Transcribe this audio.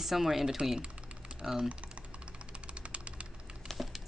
Somewhere in between.